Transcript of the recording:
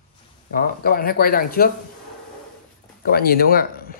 Đó, các bạn hãy quay đằng trước. Các bạn nhìn đúng không ạ?